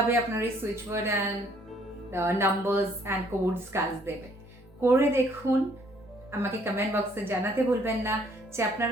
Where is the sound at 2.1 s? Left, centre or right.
Right.